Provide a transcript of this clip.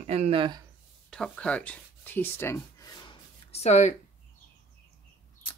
In the top coat testing. So